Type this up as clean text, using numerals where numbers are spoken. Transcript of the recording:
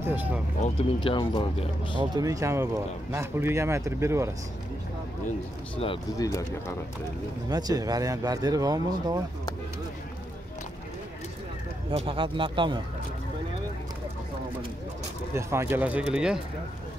6000 kami bor deyapmiz. 6000 kami bor. Naqd pulga kamaytirib berib yuborasiz. Endi sizlar didinglarga qarab endi. Nimachi, variant barteri bormi, tog'a? Yo faqat naqqami? Dehqon akalar shekilli.